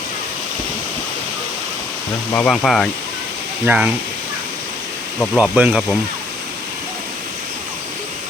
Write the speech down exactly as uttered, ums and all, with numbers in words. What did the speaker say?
เดี๋ยวมาว่างผ้ายาง รอบๆเบิ้งครับผม